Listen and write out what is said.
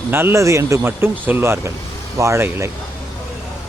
நல்லது என்று மட்டும் சொல்வார்கள் வாழை இலை.